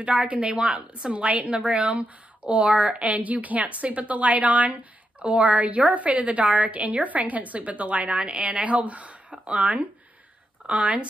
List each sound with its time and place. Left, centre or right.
0.0 s a woman's voice: right
8.6 s a woman's voice: right